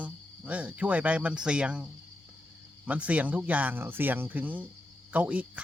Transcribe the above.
ช่วยไปมันเสี่ยง มันเสี่ยงทุกอย่างเสี่ยงถึงเก้าอี้